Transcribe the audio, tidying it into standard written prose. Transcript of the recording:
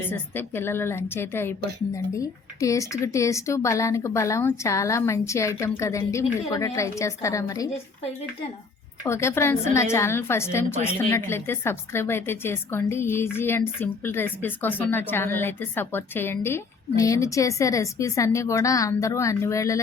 చేసేస్తే పిల్లల లంచ్ అయితే అయిపోతుందండి. టేస్ట్కి టేస్ట్, బలానికి బలం, చాలా మంచి ఐటెం కదండి. మీరు కూడా ట్రై చేస్తారా మరి? ఓకే ఫ్రెండ్స్, నా channel first time చూస్తున్నట్లయితే సబ్స్క్రైబ్ అయితే చేసుకోండి. Easy and simple recipes కోసం నా ఛానల్ అయితే సపోర్ట్ చేయండి. నేను చేసే రెసిపీస్ అన్నీ కూడా అందరూ అన్ని వేళలా.